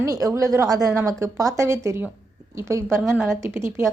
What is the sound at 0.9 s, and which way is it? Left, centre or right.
Speech, right.